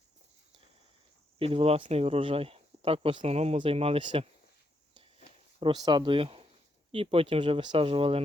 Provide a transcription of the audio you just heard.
Під власний врожай. Так в основному займалися розсадою. І потім вже висаджували.